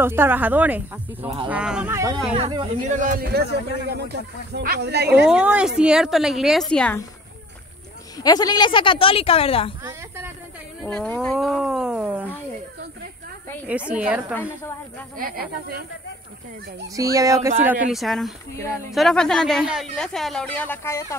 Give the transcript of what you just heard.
Los trabajadores. Ah. Vaya, allá arriba. Y mira la de la iglesia prácticamente. Oh, es cierto, la iglesia. Esa es la iglesia católica, ¿verdad? Ahí está la 31. Oh. Es cierto. Sí, ya veo que sí la utilizaron. Solo faltan las de la iglesia de la orilla de la calle.